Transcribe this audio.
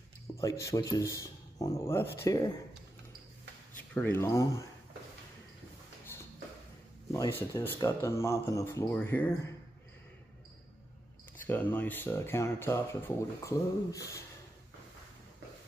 Light switches on the left here. It's pretty long. It's nice that this got done mopping the floor here. It's got a nice countertop to fold your clothes.